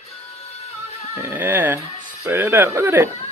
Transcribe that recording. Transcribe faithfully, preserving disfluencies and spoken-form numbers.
Yeah, spread it out. Look at it.